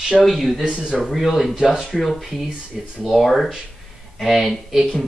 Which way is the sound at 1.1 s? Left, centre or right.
Centre.